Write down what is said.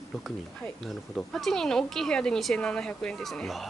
6人。はい。なるほど。 8人の大きい部屋で2700円ですね。